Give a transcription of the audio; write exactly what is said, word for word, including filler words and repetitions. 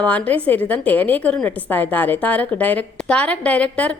ವಾಂಡ್ರೆ ಸೇರಿದಂತೆ ಅನೇಕರು ನಟಿಸ್ತಾ ಇದ್ದಾರೆ. Tarak direct Tarak director.